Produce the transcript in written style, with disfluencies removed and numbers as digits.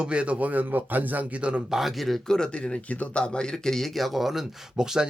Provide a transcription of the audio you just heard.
유튜브에도 보면 뭐 관상기도는 마귀를 끌어들이는 기도다 막 이렇게 얘기하고 하는 목사님.